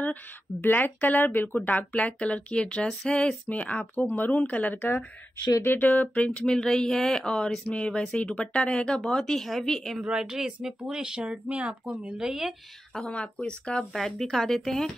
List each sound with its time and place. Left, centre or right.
0.0 s speech: left; by 3.3 s centre
3.4 s speech: left; by 10.0 s centre
10.0 s speech: centre
12.4 s speech: centre
13.0 s speech: centre